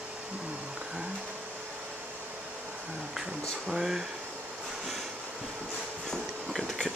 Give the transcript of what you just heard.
Okay. Entranceway. Get the kitchen.